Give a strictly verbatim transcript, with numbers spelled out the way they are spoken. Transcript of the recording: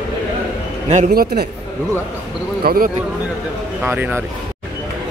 නෑ ලුණු ගත්තේ නෑ. ලුණු ගත්තා. කවුද ගත්තේ? හරි හරි.